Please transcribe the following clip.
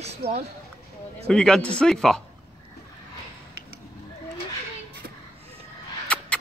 This one. So have you gone to sleep for?